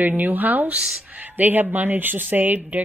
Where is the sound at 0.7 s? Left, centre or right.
Centre.